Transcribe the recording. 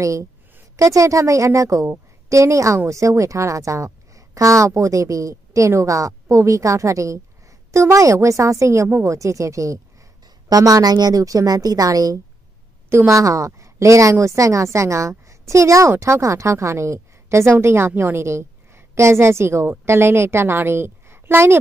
တယ်။ကချင်ထမိန်အနက်ကိုတင်းနေအောင်ကိုဆွဲဝစ်ထားတာကြောင့်ခါပိုသေးပြီးတင်းတို့ကပိုပြီးကားထွက်တယ်။သူမရဲ့ဝတ်စားဆင်ယင်မှုကိုကြည့်ခြင်းဖြင့်ဗမာနိုင်ငံသူဖြစ်မှန်းသိသာတယ်။သူမဟာလေတိုင်ကိုဆန့်ကဆန့်ကခြေပြားကိုထောက်ခါထောက်ခါနဲ့တစုံတရာမျှော်နေတယ်။ကန်ဆက်စီကိုတလိမ့်လိမ့်တက်လာတဲ့လှိုင်းနဲ့။